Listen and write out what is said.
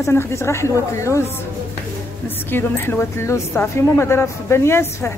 أنا خديت غير حلوة اللوز، نص كيلو من حلوة اللوز صافي. المهم هذا راه في بنياس.